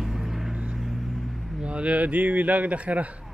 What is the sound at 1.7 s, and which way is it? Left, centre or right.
Speech, right.